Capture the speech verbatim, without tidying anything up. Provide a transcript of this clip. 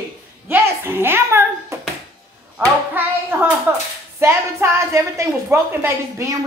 Yes, hammer. Okay. Uh, sabotage. Everything was broken, baby. It's being